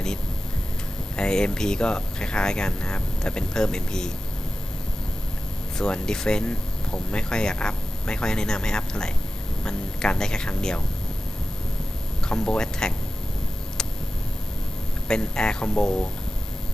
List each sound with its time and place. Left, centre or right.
1.1 s speech: centre
5.7 s speech: centre
12.2 s speech: centre
13.8 s a sound: centre
15.0 s speech: centre